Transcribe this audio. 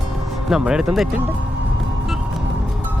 നമ്മുടെ അടുത്തും തെറ്റുണ്ട്.